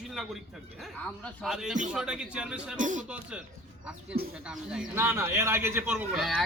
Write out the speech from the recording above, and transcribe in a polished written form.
নাগরিক থাকবে। হ্যাঁ, আমরা আর এই বিষয়টা কি চেয়ারম্যান সাহেব অবগত আছেন? আজকের বিষয়টা আমি জানি না। না না, এর আগে যে পর্বগুলো। হ্যাঁ।